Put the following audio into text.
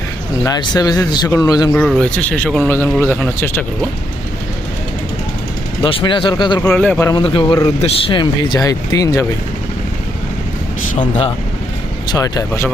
Night সার্ভিসে যে সকল নৌযানগুলো রয়েছে সেই সকল নৌযানগুলো দেখানোর চেষ্টা করব। 10 মিনিট চরকাতর করলে পারামন্দির খবরের উদ্দেশ্যে এমভি জাহিদ 3 যাবে সন্ধ্যা 6টায়। পাশাপাশি।